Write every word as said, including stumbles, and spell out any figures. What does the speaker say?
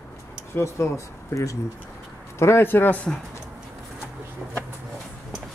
Все осталось прежним. Вторая терраса.